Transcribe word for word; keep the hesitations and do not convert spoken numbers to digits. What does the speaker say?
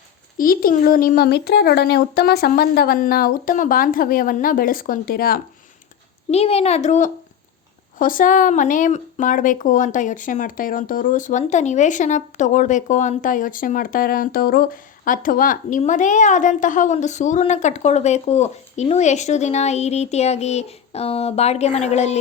ಈ ತಿಂಗಳು ನಿಮ್ಮ ಮಿತ್ರರೊಡನೆ ಉತ್ತಮ ಸಂಬಂಧವನ್ನು, ಉತ್ತಮ ಬಾಂಧವ್ಯವನ್ನು ಬೆಳೆಸ್ಕೊತೀರಾ. ನೀವೇನಾದರೂ ಹೊಸ ಮನೆ ಮಾಡಬೇಕು ಅಂತ ಯೋಚನೆ ಮಾಡ್ತಾ ಇರೋವಂಥವ್ರು, ಸ್ವಂತ ನಿವೇಶನ ತಗೊಳ್ಬೇಕು ಅಂತ ಯೋಚನೆ ಮಾಡ್ತಾ ಇರೋವಂಥವ್ರು, ಅಥವಾ ನಿಮ್ಮದೇ ಆದಂತಹ ಒಂದು ಸೂರನ್ನ ಕಟ್ಕೊಳ್ಬೇಕು, ಇನ್ನೂ ಎಷ್ಟು ದಿನ ಈ ರೀತಿಯಾಗಿ ಬಾಡಿಗೆ ಮನೆಗಳಲ್ಲಿ.